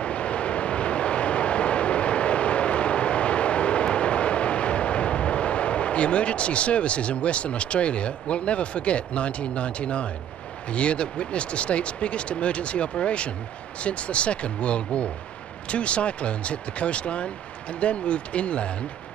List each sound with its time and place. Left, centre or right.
0.0 s vehicle: left
10.7 s speech: left